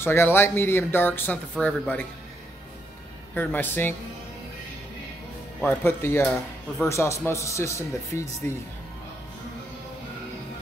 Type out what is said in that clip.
So I got a light, medium, dark, something for everybody. Here's my sink where I put the reverse osmosis system that feeds the